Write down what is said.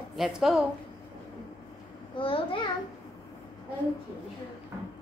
Let's go. A little down. Okay.